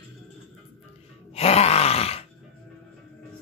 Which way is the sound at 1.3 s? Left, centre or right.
Left.